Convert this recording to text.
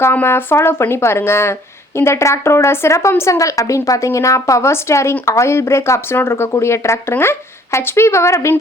Follow பண்ணி பாருங்கள். இந்த டிராக்டரோட சிறப்பம்சங்கள் அப்படின்னு பார்த்தீங்கன்னா power steering, oil break ஆப்ஷனோடு இருக்கக்கூடிய டிராக்டருங்க. ஹெச்பி பவர் அப்படின்னு.